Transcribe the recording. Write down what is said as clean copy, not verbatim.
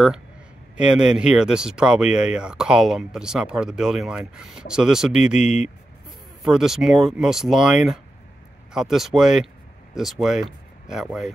And then here, this is probably a column, but it's not part of the building line. So this would be the furthest most line out this way, this way, that way.